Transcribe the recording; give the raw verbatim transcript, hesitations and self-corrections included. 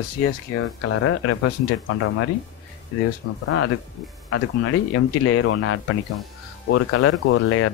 CSK கலரை represented பண்ணுற மாதிரி இதை யூஸ் பண்ண போகிறேன். அதுக்கு அதுக்கு முன்னாடி எம்டி லேயர் ஒன்று ஆட் பண்ணிக்கோங்க. ஒரு கலருக்கு ஒரு லேயர்.